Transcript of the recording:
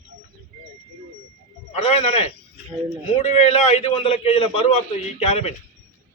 అర్థమైందనే? 3500 కేజీల బరువు వస్తుంది ఈ క్యారబిన్.